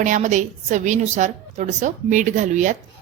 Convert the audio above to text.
पण यामध्ये चवीनुसार थोडंसं मीठ घालूयात.